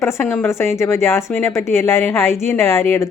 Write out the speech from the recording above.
പ്രസംഗം പ്രസംഗിച്ചപ്പോൾ ജാസ്മിനെ പറ്റി എല്ലാവരും ഹൈജീന്റെ കാര്യം എടുത്തു.